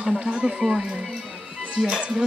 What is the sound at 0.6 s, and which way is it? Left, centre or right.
Speech, centre.